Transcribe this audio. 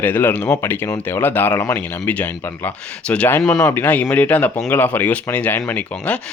எதில் இருந்துமோ படிக்கணும்னு தேவையில்ல. தாராளமாக நீங்கள் நம்பி ஜாயின் பண்ணலாம். ஸோ ஜாயின் பண்ணோம் அப்படின்னா இமீடியட்டாக அந்த பொங்கல் ஆஃபர் யூஸ் பண்ணி ஜாயின் பண்ணிக்கோங்க.